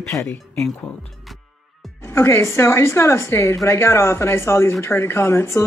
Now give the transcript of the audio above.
Petty, end quote. Okay, so I just got off stage, but I got off and I saw these retarded comments. So